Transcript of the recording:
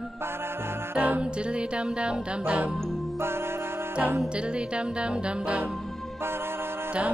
Dum diddly dum dum dum dum. Dum diddly dum dum dum dum. Dum.